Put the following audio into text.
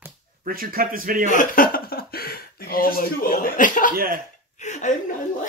Richard, cut this video out. Did you just 2-0 him? Yeah. I have 9 left.